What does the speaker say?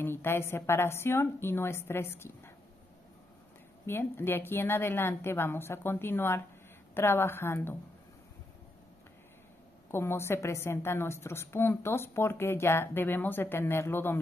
De separación y nuestra esquina. Bien, de aquí en adelante vamos a continuar trabajando cómo se presentan nuestros puntos, porque ya debemos de tenerlo dominado.